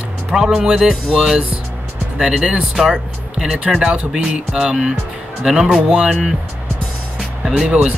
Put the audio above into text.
The problem with it was that it didn't start, and it turned out to be the number one, I believe it was.